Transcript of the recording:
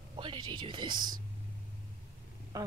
Why did he do this?